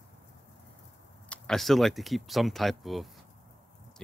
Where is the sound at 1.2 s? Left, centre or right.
Centre.